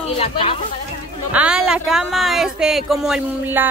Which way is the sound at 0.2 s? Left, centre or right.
Centre.